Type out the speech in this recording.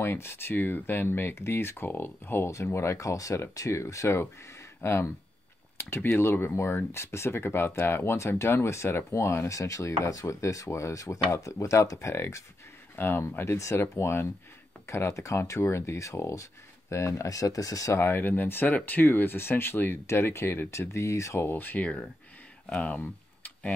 Points to then make these holes in what I call setup 2. So to be a little bit more specific about that, once I'm done with setup 1, essentially that's what this was without the pegs. I did setup 1, cut out the contour in these holes. Then I set this aside, and then setup 2 is essentially dedicated to these holes here.